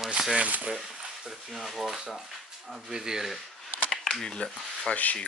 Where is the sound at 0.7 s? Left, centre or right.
Centre.